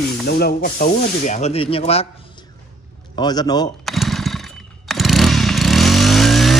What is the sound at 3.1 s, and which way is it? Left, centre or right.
Speech, centre.